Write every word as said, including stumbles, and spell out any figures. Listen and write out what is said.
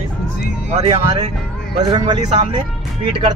और ये हमारे बजरंगबली सामने पीट कर।